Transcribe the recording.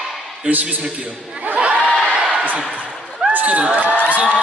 열심히 살게요. 감사합니다. 축하드립니다. 다시 한번.